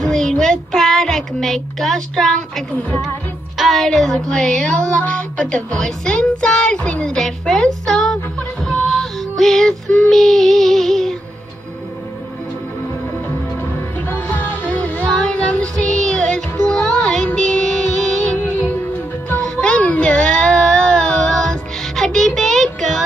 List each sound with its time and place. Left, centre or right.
0.0 s child singing: centre
10.0 s music: centre
13.3 s music: left; by 23.0 s centre